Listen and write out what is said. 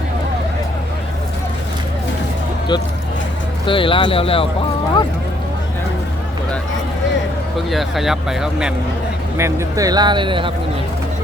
จุด เต้ยล่าแล้วแล้วป๊อด บ่ได้ เพิ่งจะขยับไปครับแน่นแน่นจนเต้ยล่าเลยเลยครับนี่.